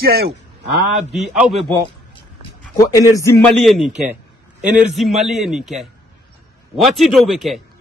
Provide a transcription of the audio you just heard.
Tiɲɛ ye o. Aa, bi aw bɛ bɔ ko Énergie Mali ye nin kɛ, Énergie Mali ye nin kɛ. Waati dɔw bɛ kɛ.